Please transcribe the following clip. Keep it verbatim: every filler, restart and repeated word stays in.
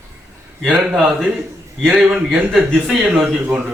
இரண்டாவது, இறைவன் எந்த திசையை நோக்கி கொண்டு.